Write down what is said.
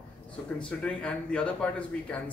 So considering, and the other part is we can